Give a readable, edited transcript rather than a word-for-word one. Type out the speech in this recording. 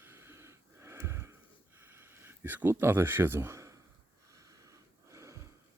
I z Kutna też siedzą.